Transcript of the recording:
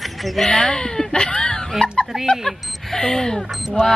Ready na? In 3, 2, 1.